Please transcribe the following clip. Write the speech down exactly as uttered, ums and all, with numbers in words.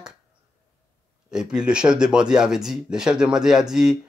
Et puis le chef de bandit avait dit, le chef de bandit a dit,